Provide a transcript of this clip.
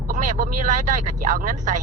พวกแม่บ่มีรายได้ก็จะเอาเงินใส่